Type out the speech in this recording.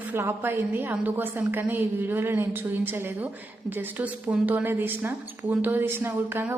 Flop అయింది. అందుకోసంకనే ఈ వీడియోలో నేను చూపించలేదు. జస్ట్ స్పూన్తోనే తీసిన. స్పూన్తో తీసిన ఉడకంగా.